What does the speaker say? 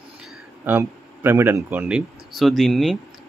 Pyramid అనుకోండి. So దీన్ని